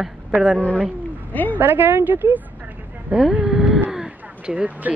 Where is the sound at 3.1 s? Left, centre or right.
Centre.